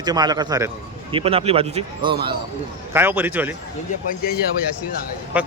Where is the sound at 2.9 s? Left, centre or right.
Centre.